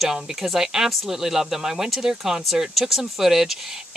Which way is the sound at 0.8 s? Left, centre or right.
Centre.